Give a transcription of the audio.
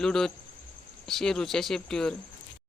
Ludo शेरूच्या शेपटीवर.